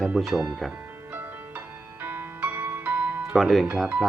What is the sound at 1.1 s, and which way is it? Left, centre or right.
Music, right.